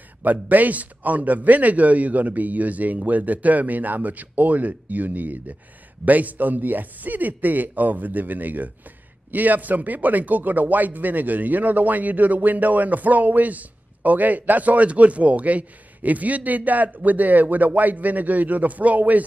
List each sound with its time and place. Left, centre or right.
0.2 s a man's voice: right